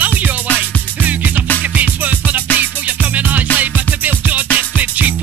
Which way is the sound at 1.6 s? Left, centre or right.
Right.